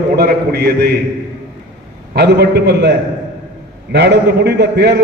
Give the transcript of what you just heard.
உணரக்கூடியது. அது மட்டுமல்ல, நடந்து முடிந்த தேர்தல்.